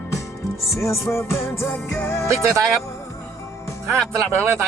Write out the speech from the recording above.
Since we've been together. พลิกซ้ายครับ คาบสลับไปทางด้านซ้าย